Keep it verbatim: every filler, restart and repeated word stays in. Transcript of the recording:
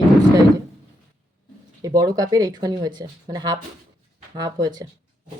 জুসটা এই যে এই বড় কাপের এইটুখানি হয়েছে, মানে হাফ হাফ হয়েছে।